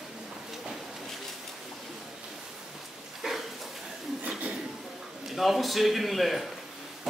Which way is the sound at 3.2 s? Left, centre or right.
Centre.